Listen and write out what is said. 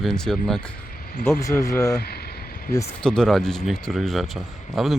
Więc jednak dobrze, że jest kto doradzić w niektórych rzeczach. Nawet